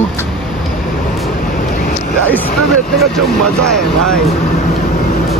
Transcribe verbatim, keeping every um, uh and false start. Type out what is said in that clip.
इस पे बैठने का जो मजा है भाई।